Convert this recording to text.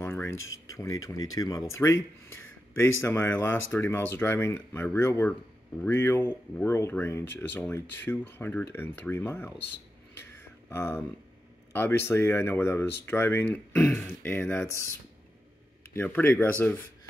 Long Range 2022 Model 3. Based on my last 30 miles of driving, my real world range is only 203 miles. Obviously, I know what I was driving, and that's, you know, pretty aggressive.